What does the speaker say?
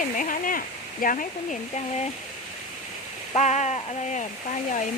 เห็นไหมคะเนี่ย อยากให้คุณเห็นจังเลย ปลาอะไรอ่ะ ปลาใหญ่